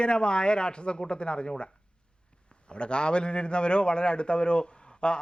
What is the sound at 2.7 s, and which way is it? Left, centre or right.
A man's voice, left.